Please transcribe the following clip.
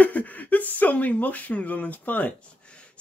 There's so many mushrooms on this planet.